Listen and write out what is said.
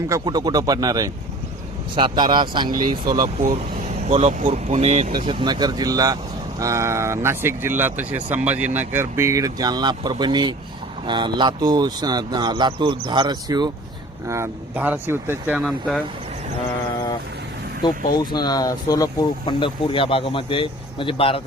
नेमका कुठं कुठं पडणार आहे? सातारा, सांगली, सोलापूर, कोल्हापूर, पुणे, तसेच नगर जिल्हा, नाशिक जिल्हा, तसेच संभाजीनगर, बीड, जालना, परभणी, लातूर, धाराशिव, त्याच्यानंतर तो पाऊस सोलापूर, पंढरपूर या भागामध्ये म्हणजे 12.